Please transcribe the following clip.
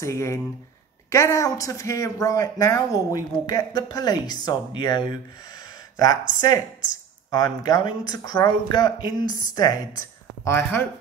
In. Get out of here right now or we will get the police on you. That's it. I'm going to Kroger instead. I hope.